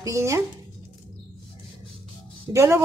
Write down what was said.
Piña. Yo lo